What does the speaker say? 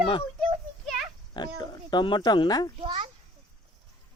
টমটং না?